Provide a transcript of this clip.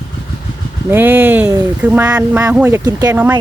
นี่คือมาห้วยอยากกินแกงหน่อไม้